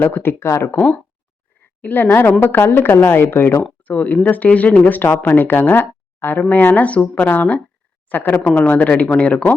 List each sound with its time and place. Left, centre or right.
0.0 s a woman's voice: left
1.8 s a woman's voice: left
3.8 s speech: left
5.0 s a woman's voice: left